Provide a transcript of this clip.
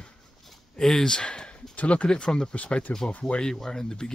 is to look at it from the perspective of where you were in the beginning.